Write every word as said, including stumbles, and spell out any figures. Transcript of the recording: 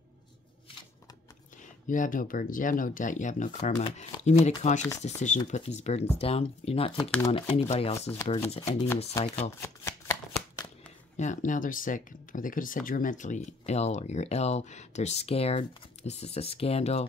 You have no burdens. You have no debt. You have no karma. You made a conscious decision to put these burdens down. You're not taking on anybody else's burdens, ending the cycle. Yeah, now they're sick. Or they could have said you're mentally ill or you're ill. They're scared. This is a scandal.